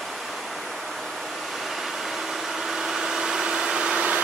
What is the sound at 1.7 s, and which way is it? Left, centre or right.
Vehicle, centre.